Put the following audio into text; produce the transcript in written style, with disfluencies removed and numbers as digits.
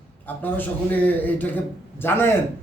আপনারা সকলে এটাকে জানেন।